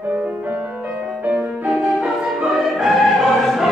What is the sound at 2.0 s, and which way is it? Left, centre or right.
Music, centre.